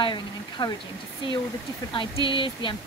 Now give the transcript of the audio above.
And encouraging to see all the different ideas, the